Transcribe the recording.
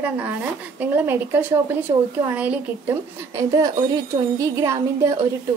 എന്നാണ്. നിങ്ങൾ മെഡിക്കൽ ഷോപ്പിൽ ചോദിക്കുവാണെങ്കിൽ കിട്ടും. ഇത് ഒരു 20 ഗ്രാമിന്റെ ഒരു